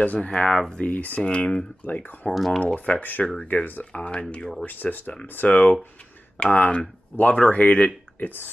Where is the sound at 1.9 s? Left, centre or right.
Left.